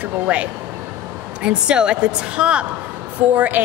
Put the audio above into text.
Way. And so at the top for a